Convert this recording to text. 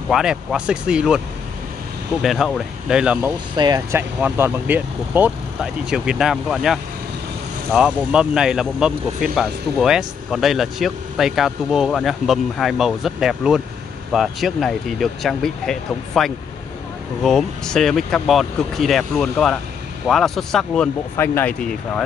Quá đẹp, quá sexy luôn. Cụm đèn hậu này, đây là mẫu xe chạy hoàn toàn bằng điện của Porsche tại thị trường Việt Nam các bạn nhá. Đó, bộ mâm này là bộ mâm của phiên bản Turbo S, còn đây là chiếc Taycan Turbo các bạn nhá, mâm hai màu rất đẹp luôn. Và chiếc này thì được trang bị hệ thống phanh gốm ceramic carbon cực kỳ đẹp luôn các bạn ạ. Quá là xuất sắc luôn. Bộ phanh này thì phải nói